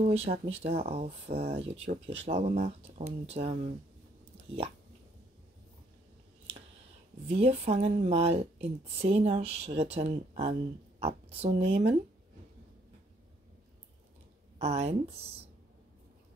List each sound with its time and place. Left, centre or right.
0.0 s a woman's voice: right
7.2 s a woman's voice: right
14.6 s a woman's voice: right